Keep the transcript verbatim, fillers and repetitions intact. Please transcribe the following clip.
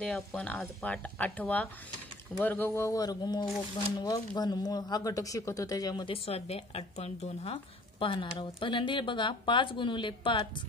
आपण आज पाठ आठवा वर्ग व वर्गमूळ व घन व घनमूळ हा घटक शिकवतो. त्याच्यामध्ये स्वाध्याय आठ पॉईंट दोन हा पाहणार आहोत. पहिल्यांदा बघा, पाच गुणिले पाच.